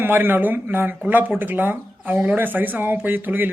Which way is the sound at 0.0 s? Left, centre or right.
Right.